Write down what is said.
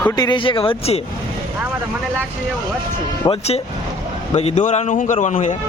ખૂટી રહેશે કે વચ્ચે? આમાં તો મને લાગશે એવું વધશે. વચ્ચે. બાકી દોરાનું શું કરવાનું છે?